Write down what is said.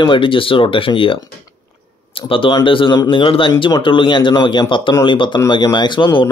ആയിട്ട് just rotation ചെയ്യാം. 10-12 ദിവസം നിങ്ങളുടെ അടുത്ത് 5 മുട്ടയുള്ളെങ്കിൽ 5 എണ്ണം വയ്ക്കാം, 10 എണ്ണം ഉള്ളെങ്കിൽ 10 എണ്ണം വയ്ക്കാം, മാക്സിമം 100.